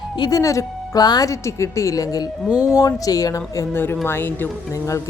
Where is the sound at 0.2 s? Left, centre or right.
Left.